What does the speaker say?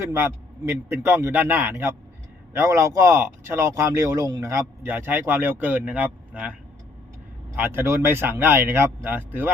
ขึ้นมาเป็นกล้องอยู่ด้านหน้านะครับ แล้วเราก็ชะลอความเร็วลงนะครับ อย่าใช้ความเร็วเกินนะครับนะ อาจจะโดนใบสั่งได้นะครับนะถือว่า